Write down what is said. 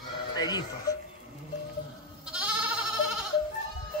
Mellizos.